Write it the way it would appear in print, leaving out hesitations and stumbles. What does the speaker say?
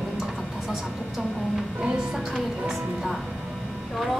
것 같아서 작곡 전공을 시작하게 되었습니다. 여러